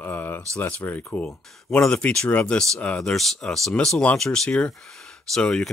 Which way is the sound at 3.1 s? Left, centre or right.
Centre.